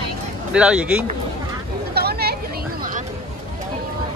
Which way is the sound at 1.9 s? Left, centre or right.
Right.